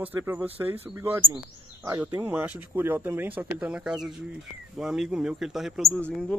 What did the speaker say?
Mostrei pra vocês o bigodinho. Ah, eu tenho um macho de curió também, só que ele tá na casa de um amigo meu que ele tá reproduzindo.